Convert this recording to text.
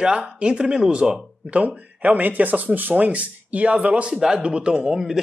Entre menus, ó. Então, realmente essas funções e a velocidade do botão Home me